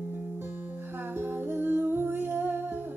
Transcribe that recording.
Hallelujah.